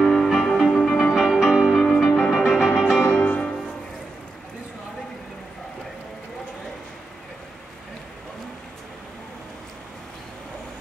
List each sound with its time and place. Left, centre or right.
0.0 s music: centre
1.1 s music: centre
2.0 s music: centre
3.3 s music: left